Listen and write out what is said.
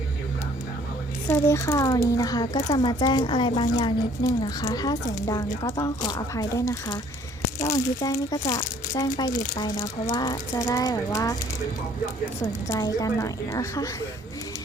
สวัสดีค่ะวันนี้นะคะก็จะมาแจ้งอะไรบางอย่างนิดนึงนะคะ ถ้าเสียงดังก็ต้องขออภัยด้วยนะคะ ระหว่างที่แจ้งนี่ก็จะแจ้งไปหยุดไปนะ เพราะว่าจะได้แบบว่า สนใจกันหน่อยนะคะ